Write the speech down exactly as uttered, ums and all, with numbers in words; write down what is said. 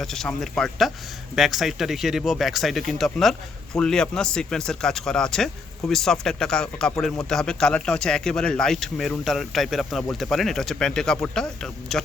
হচ্ছে সামনের পার্টটা। ব্যাক সাইডটা দেখিয়ে দিব। ব্যাক সাইডে কিন্তু আপনার ফুললি আপনার সিকোয়েন্সের কাজ করা আছে। খুবই সফট একটা কাপড়ের মধ্যে হবে। কালারটা হচ্ছে একেবারে লাইট মেরুন টাইপের আপনারা বলতে পারেন। এটা হচ্ছে প্যান্টের কাপড়টা, এটা।